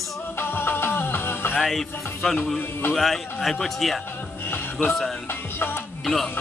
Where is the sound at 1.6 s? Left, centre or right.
Centre.